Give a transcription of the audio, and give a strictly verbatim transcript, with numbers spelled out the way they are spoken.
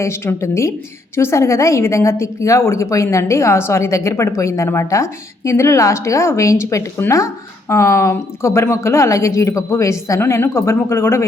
Taste ఉంటుంది. చూసారు కదా, ఈ విధంగా థిక్గా ఉడికిపోయిందండి, సారీ దగ్గర పడిపోయింది అనమాట. ఇందులో లాస్ట్గా వేయించి పెట్టుకున్న కొబ్బరి ముక్కలు అలాగే జీడిపప్పు వేసిస్తాను. నేను కొబ్బరి ముక్కలు కూడా.